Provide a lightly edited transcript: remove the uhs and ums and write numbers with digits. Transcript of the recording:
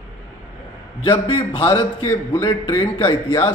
जब भी भारत के बुलेट ट्रेन का इतिहास।